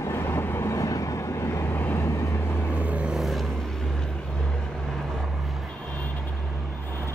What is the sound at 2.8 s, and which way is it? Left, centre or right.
Vehicle, centre.